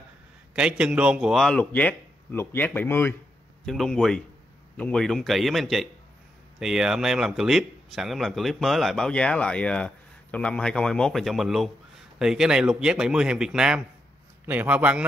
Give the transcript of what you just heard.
Cái chân đôn của lục giác 70, chân đôn quỳ, đôn quỳ đôn kỹ mấy anh chị. Thì hôm nay em làm clip, sẵn em làm clip mới lại báo giá lại trong năm 2021 này cho mình luôn. Thì cái này lục giác 70 hàng Việt Nam. Cái này hoa văn.